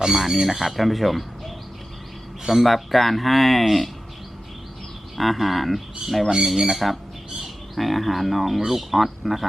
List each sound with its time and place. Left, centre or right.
0.0 s speech: centre
2.6 s speech: centre
5.1 s speech: centre